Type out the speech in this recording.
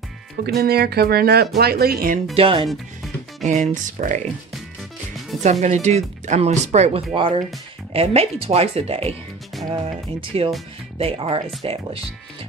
Poke it in there, covering up lightly, and done. And spray. And so I'm gonna spray it with water, and maybe twice a day until they are established.